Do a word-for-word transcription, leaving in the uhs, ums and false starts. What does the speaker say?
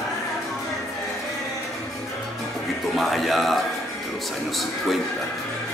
Un poquito más allá de los años cincuenta.